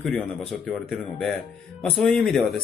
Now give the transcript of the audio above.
来るような場所って言われてるので、まあ、そういう意味ではです。